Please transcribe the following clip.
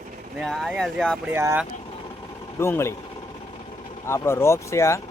ને અહીંયા છે આપણી આ ડુંગળી, આપણો રોપ છે આ.